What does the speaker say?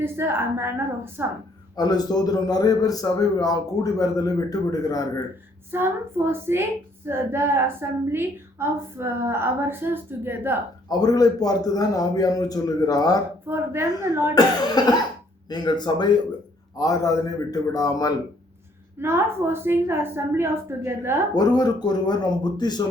Is the manner of some. அல்ல ஸ்தோத்திரம். நிறைய பேர் சபை கூடி வருதலை விட்டு விடுகிறார்கள். Some forsake the assembly of ourselves together. அவர்களை பார்த்து தான் ஆவியானவர் சொல்லுகிறார். For them the Lord is saying, நீங்கள் சபை ஆராதனை விட்டு விடாமல், not forsaking the assembly of together, ஒருவருக்கொருவர் நம் புத்தி.